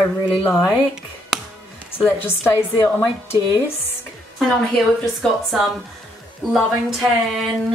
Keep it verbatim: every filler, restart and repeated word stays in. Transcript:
I really like. So that just stays there on my desk. And on here we've just got some Loving Tan.